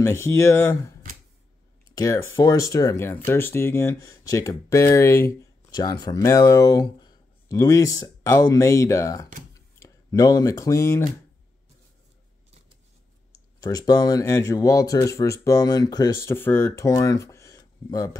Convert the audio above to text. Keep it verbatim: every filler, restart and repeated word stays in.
Mejia, Garrett Forrester, I'm getting thirsty again, Jacob Berry, John Formello, Luis Almeida, Nolan McLean, First Bowman, Andrew Walters, First Bowman, Christopher Torin, uh,